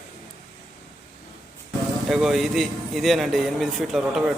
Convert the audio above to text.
ఇగో ఇదేనండి 8 ఫీట్ల రొటవేటర్.